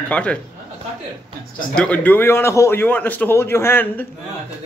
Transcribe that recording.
Cut it. Cut it. Do we want to hold? You want us to hold your hand? No.